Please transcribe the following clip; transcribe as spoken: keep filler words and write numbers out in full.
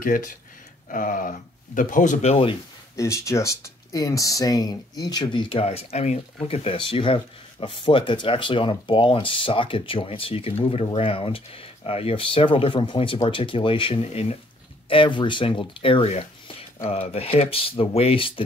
Get uh, the posability is just insane. Each of these guys, I mean, look at this. You have a foot that's actually on a ball and socket joint, so you can move it around. Uh, you have several different points of articulation in every single area. Uh, the hips, the waist, the